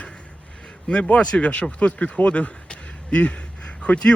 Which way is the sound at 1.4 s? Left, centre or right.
Left.